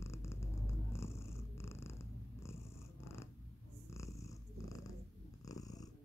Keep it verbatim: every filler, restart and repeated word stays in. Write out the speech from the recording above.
(no speech)